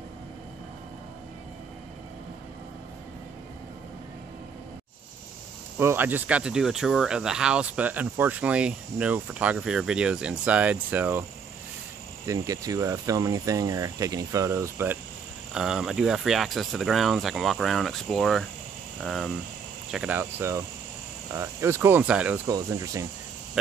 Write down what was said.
Well, I just got to do a tour of the house, but unfortunately no photography or videos inside, so didn't get to film anything or take any photos, but I do have free access to the grounds. I can walk around, explore, check it out. So it was cool inside. It was cool. It was interesting.